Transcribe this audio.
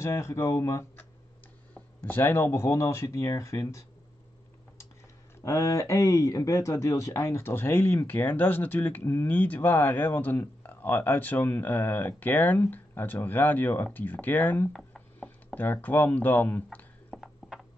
Zijn gekomen. We zijn al begonnen als je het niet erg vindt. E, een beta-deeltje eindigt als heliumkern. Dat is natuurlijk niet waar, hè? Want uit zo'n kern, uit zo'n radioactieve kern, daar kwam dan